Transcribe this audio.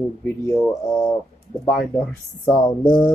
Video of the Bindars song Love.